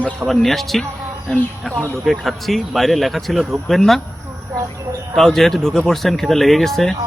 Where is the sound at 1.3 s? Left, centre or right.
Centre.